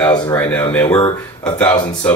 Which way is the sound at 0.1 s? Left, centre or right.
Centre.